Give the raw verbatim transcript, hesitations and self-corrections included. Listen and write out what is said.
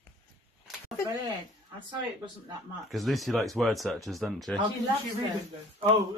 Brilliant. I'm sorry it wasn't that much. Because Lucy likes word searches, doesn't she? She How can she read loves them. it then? Oh.